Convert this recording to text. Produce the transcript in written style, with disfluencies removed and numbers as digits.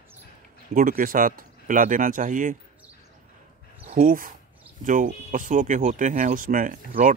गुड़ के साथ पिला देना चाहिए। हूफ जो पशुओं के होते हैं उसमें रॉट।